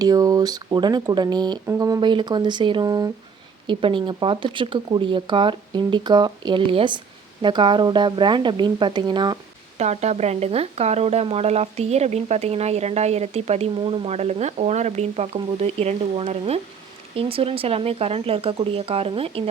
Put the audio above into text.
Videos உடனுக்குடனே உங்கள் மொபைலுக்கு வந்து சேரும். இப்போ நீங்கள் பார்த்துட்ருக்கக்கூடிய கார் இண்டிகா எல்எஸ். இந்த காரோட பிராண்ட் அப்படின்னு பார்த்தீங்கன்னா டாட்டா பிராண்டுங்க. காரோட model of the year அப்படின்னு பார்த்தீங்கன்னா 2013 மாடலுங்க. ஓனர் அப்படின்னு பார்க்கும்போது இரண்டு ஓனருங்க. இன்சூரன்ஸ் எல்லாமே கரண்ட்டில் இருக்கக்கூடிய காருங்க. இந்த